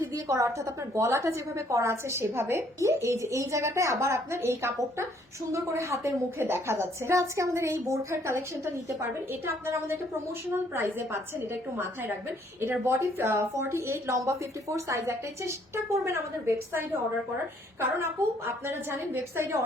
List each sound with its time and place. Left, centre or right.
0.0 s a woman's voice: right
9.6 s a woman's voice: right
12.5 s a woman's voice: right
18.6 s a woman's voice: right